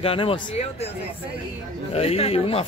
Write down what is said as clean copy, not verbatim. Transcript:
Né, moça? Meu Deus, é isso aí. Aí, uma